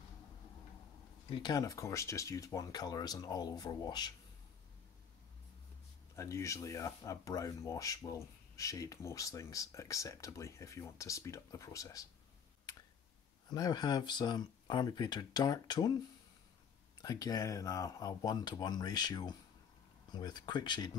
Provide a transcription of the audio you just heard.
You can of course just use one colour as an all-over wash, and usually a brown wash will shade most things acceptably if you want to speed up the process. I now have some Army Painter Dark Tone, again in a 1-to-1 ratio with Quickshade.